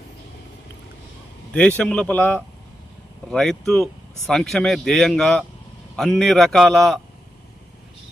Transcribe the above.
దేశం లోపల రైతు సంక్షేమే ధ్యేయంగా అన్ని రకాల.